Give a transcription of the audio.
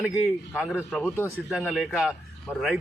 కాంగ్రెస్ ప్రభుత్వం సిద్ధంగా లేక మరి రైతు.